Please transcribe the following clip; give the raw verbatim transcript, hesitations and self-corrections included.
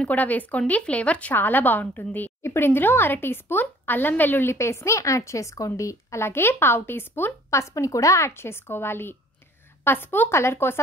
కూడా వేసుకోండి, ఫ్లేవర్ చాలా బాగుంటుంది. ఇప్పుడు ఇందులో అర టీ స్పూన్ అల్లం వెల్లుల్లి పేస్ట్ని యాడ్ చేసుకోండి. అలాగే పావు టీ స్పూన్ పసుపుని కూడా యాడ్ చేసుకోవాలి. పసుపు కలర్ కోసం.